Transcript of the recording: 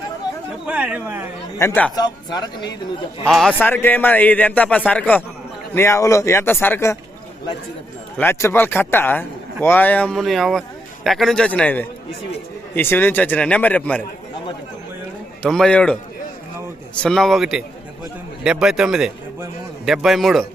ఎంత? ఆ సరుకు ఏమన్నా ఇది ఎంత సరుకు? నీ ఆవులు ఎంత సరుకు? 1,00,000 రూపాయలు కట్ట. వాయమ్మ నీ అవ్వ. ఎక్కడి నుంచి వచ్చినాయి ఇవి? ఈ శివ నుంచి వచ్చినాయి. నెంబర్ చెప్పు మరి. 97 01 79 73.